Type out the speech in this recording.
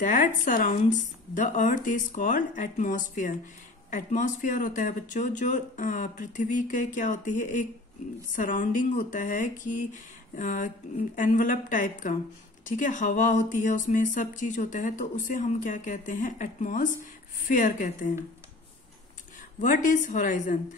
That surrounds the earth is called atmosphere. Atmosphere होता है बच्चों जो पृथ्वी के क्या होती है, एक सराउंडिंग होता है कि एनवलप टाइप का, ठीक है, हवा होती है उसमें, सब चीज होता है, तो उसे हम क्या कहते हैं, एटमॉस्फेयर कहते हैं। What is horizon?